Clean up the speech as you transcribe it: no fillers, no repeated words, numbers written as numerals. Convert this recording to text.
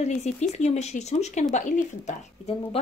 Les épices اليوم ما شريتهمش، كانوا باقيين لي في الدار. إذا.